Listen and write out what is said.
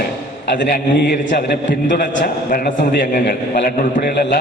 അതിനെ അംഗീകരിച്ച, അതിനെ പിന്തുണച്ച ഭരണസമിതി അംഗങ്ങൾ, ബാലേട്ടൻ ഉൾപ്പെടെയുള്ള എല്ലാ.